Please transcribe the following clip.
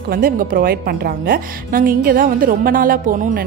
வந்து இவங்க ப்ரொவைட் பண்ணுறாங்க. நாங்கள் இங்கே தான் வந்து ரொம்ப நாளாக போகணும்னு.